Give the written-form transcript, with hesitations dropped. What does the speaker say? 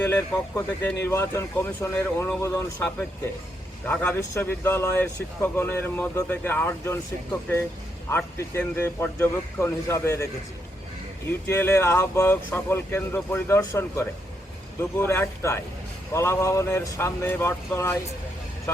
এর পক্ষ থেকে নির্বাচন কমিশনের অনুমোদন সাপেক্ষে ঢাকা বিশ্ববিদ্যালয়ের শিক্ষকগণের মধ্য থেকে ৮ জন শিক্ষককে ৮টি কেন্দ্রে পর্যবেক্ষণ হিসাবে রেখেছি। ইউটিএল এর আহ্বায়ক সকল কেন্দ্র পরিদর্শন করে দুপুর ১টায় কলাভবনের সামনে বটতলায়।